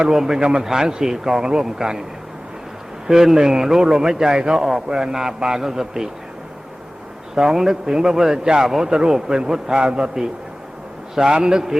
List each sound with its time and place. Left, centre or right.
0.1 s a man's voice: centre
3.1 s a man's voice: centre
7.3 s a man's voice: centre
11.3 s a man's voice: right